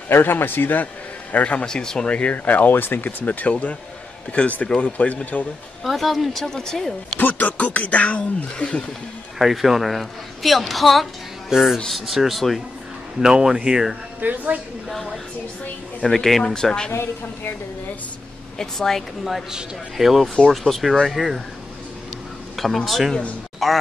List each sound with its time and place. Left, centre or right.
0.1 s speech: left
1.3 s speech: left
1.7 s speech: centre; by 5.5 s left
5.9 s speech: centre
7.2 s speech: left
9.4 s speech: centre
13.2 s speech: centre
14.2 s a woman's voice: right
14.9 s speech: centre
16.9 s a woman's voice: left
18.6 s speech: centre
20.0 s speech: centre
22.6 s speech: centre